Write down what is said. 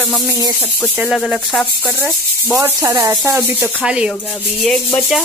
Mummy ये सब कुछ अलग अलग साफ कर रहे हैं। बहुत सारा आया था, अभी तो खाली हो गया, अभी एक बचा।